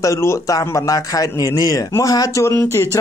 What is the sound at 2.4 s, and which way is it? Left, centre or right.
Speech, left.